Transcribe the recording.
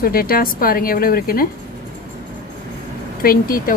So debtors பாருங்கள் எவ்வளோ இருக்குன்னு, 20,000.